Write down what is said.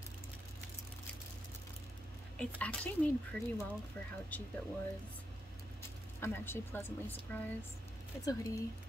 It's actually made pretty well for how cheap it was. I'm actually pleasantly surprised. It's a hoodie.